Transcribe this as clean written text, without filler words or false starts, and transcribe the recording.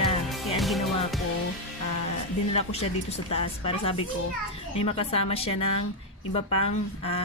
Kaya ang ginawa ko, dinala ko siya dito sa taas para sabi ko, may makasama siya ng iba pang